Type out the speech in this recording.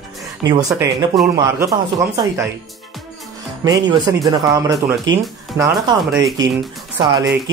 නිවසට එන්න පුළුල් මාර්ග පහසුකම් සහිතයි. මේ නිවස නිදන කාමර තුනකින්, නාන කාමරයකින්, සාලයකින්.